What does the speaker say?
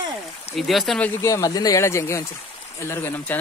ಈ ದೇವಸ್ಥಾನ ಬಗ್ಗೆ ಮೊದಲಿಂದ ಹೇಳಜ್ಜಿ ಹಂಗೆ ಒಂಚೂರು ಎಲ್ಲರಿಗೂ ನಮ್ಮ ಚಾನಲ್.